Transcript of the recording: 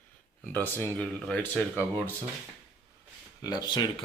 Dressing, right side cupboards, left side.